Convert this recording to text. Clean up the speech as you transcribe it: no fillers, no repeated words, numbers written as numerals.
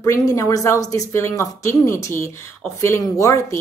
Bringing ourselves this feeling of dignity, of feeling worthy.